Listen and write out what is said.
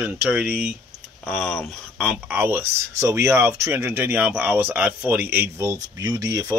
330 amp hours. So we have 330 amp hours at 48 volts. Beautiful.